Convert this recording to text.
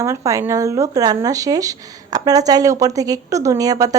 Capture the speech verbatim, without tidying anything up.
আমার final look, রান্না শেষ। আপনারা চাইলে উপর থেকে একটু ধনিয়া পাতা।